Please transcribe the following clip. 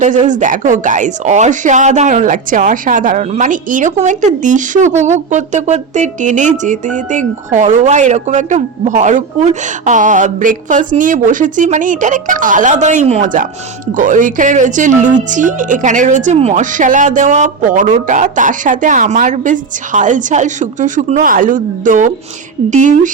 Just দেখো guys, অসাধারণ লাগছে, অসাধারণ। মানে এরকম একটা দৃশ্য উপভোগ করতে করতে ট্রেনে যেতে যেতে ঘরোয়া এরকম একটা ভরপুর ব্রেকফাস্ট নিয়ে বসেছি, মানে এটার একটা আলাদাই মজা। এখানে রয়েছে লুচি, এখানে রয়েছে মশলা দেওয়া পরোটা, তার সাথে আমার বেশ ঝাল ঝাল শুকনো শুকনো আলুর দম, ডিম।